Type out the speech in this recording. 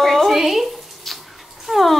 Pretty. Oh.